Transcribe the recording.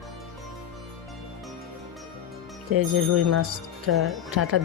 এই যে রুই মাছটা টাটা।